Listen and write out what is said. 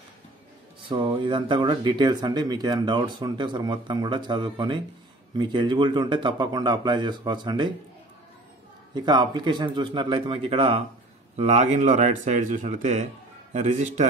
So ఇదంతా కూడా details అండి. మీకు ఏదైనా డౌట్స్ ఉంటే ఒకసారి మొత్తం కూడా చదువుకొని మీకు ఎలిజిబిలిటీ ఉంటే తప్పకుండా అప్లై చేసుకోవచ్చు అండి. ఇక అప్లికేషన్ చూసినట్లయితే మనకి ఇక్కడ లాగిన్లో రైట్ సైడ్ చూసినట్లయితే రిజిస్టర్.